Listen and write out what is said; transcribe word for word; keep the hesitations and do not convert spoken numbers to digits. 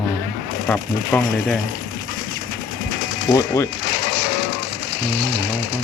ปรับมุมกล้องเลยได้ โอ้ยโอ้ย อืมต้องต้อง